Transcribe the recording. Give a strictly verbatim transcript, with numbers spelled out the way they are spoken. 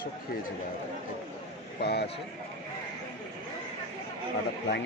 সব খেয়েছে পায়রা, পা আছে, পাটা ফ্লাইং।